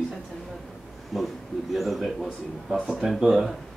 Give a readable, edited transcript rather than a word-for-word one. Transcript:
September. No, the other vet was in last September.